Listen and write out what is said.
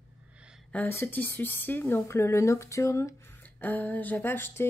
Ce tissu-ci, donc le Nocturne, j'avais acheté.